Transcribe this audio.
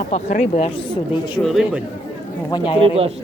Запах риби аж сюди чути. Риба? Ну, воняє риба.